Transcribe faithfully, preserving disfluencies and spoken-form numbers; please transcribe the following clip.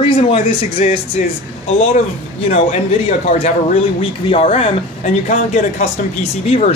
Reason why this exists is a lot of, you know, NVIDIA cards have a really weak V R M and you can't get a custom P C B version.